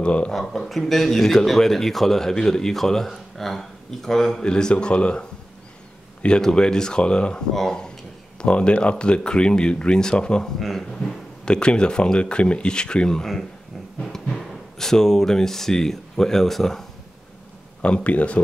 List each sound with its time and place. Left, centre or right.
0.0 s a man's voice: left
0.3 s speech: centre; by 5.2 s left
6.4 s speech: centre
11.4 s speech: centre
17.8 s speech: left